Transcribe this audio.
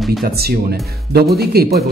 Abitazione. Dopodiché poi.